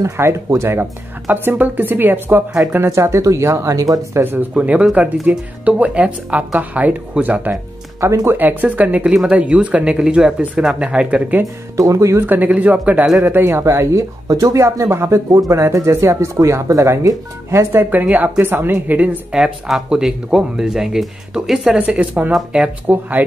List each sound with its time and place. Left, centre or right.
0.0 s a woman's voice: right
2.9 s speech: right
4.2 s a woman's voice: right
8.0 s speech: right
8.3 s speech: right
11.7 s speech: right
12.3 s a woman's voice: centre
19.3 s a woman's voice: centre